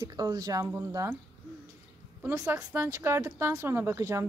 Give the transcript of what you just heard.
Alacağım bundan. Bunu saksıdan çıkardıktan sonra bakacağım.